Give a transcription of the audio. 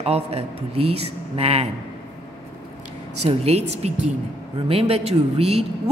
Of a policeman. So let's begin. Remember to read.